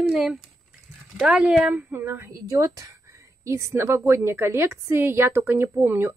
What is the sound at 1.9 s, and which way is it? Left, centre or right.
Speech, right.